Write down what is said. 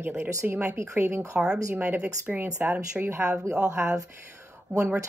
So you might be craving carbs. You might have experienced that. I'm sure you have. We all have when we're